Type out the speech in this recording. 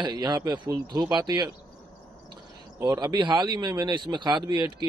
यहाँ पे फुल धूप आती है। और अभी हाल ही में मैंने इसमें खाद भी ऐड की।